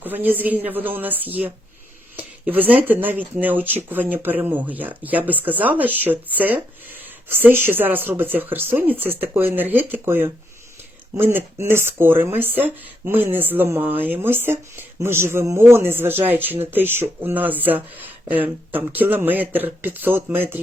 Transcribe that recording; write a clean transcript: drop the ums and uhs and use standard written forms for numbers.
Очікування звільнення, воно у нас є. І ви знаєте, навіть не очікування перемоги. Я би сказала, що це все, що зараз робиться в Херсоні, це з такою енергетикою. Ми не скоримося, ми не зламаємося, ми живемо, незважаючи на те, що у нас за там, кілометр, 500 метрів.